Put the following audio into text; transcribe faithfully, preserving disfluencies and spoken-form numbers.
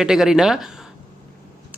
કેટેગરીના.